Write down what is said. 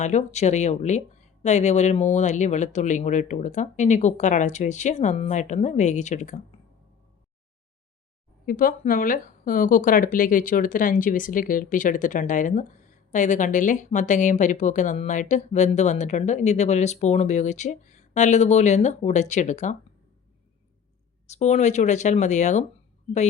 നാലോ ചെറിയ ഉള്ളിയും അതായത് ഇതേപോലെ ഒരു 3 അല്ലി വെളുത്തുള്ളിയും കൂടെ ഇട്ട് കൊടുക്കാം. ഇനി കുക്കർ അടച്ച് വെച്ച് നന്നായിട്ടൊന്ന് വേവിച്ചെടുക്കാം. ഇപ്പോൾ നമ്മൾ കുക്കർ അടുപ്പിലേക്ക് വെച്ച് കൊടുത്തൊരു 5 വിസിൽ കേൾപ്പിച്ചെടുത്തിട്ടുണ്ടായിരുന്നു. അതായത് കണ്ടില്ലേ, മത്തങ്ങയും പരിപ്പുമൊക്കെ നന്നായിട്ട് വെന്ത് വന്നിട്ടുണ്ട്. ഇനി ഇതേപോലെ ഒരു സ്പൂൺ ഉപയോഗിച്ച് നല്ലതുപോലെ ഒന്ന് ഉടച്ചെടുക്കാം. സ്പൂൺ വെച്ച് ഉടച്ചാൽ മതിയാകും. അപ്പോൾ